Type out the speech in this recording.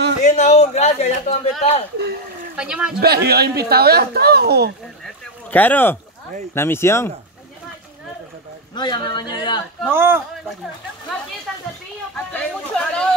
Sí, no, gracias, ya te van a invitar. Ve, yo he invitado ya está. Caro, la misión. No, ya me bañé ya. No. No, aquí está el cepillo. Aquí hay mucho.